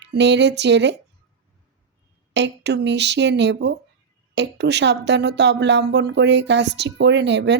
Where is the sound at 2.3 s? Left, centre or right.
Right.